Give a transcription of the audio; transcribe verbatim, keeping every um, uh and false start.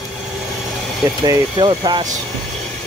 If they fail or pass,